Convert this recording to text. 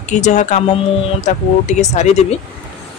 ଯାହା କାମ ମୁଁ ତାକୁ ଟିକେ ସାରିଦେବି।